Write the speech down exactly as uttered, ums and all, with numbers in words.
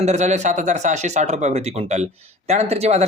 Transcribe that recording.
दर चालू आहे सात हजार सहाशे साठ रुपये प्रति क्विंटल. त्यानंतरची बाजार.